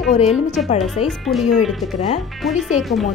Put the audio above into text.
ஒரு எலுமிச்சைப்பழ சைஸ் புளியும் எடுத்துக்கிறேன். புளி சேர்க்கும் போது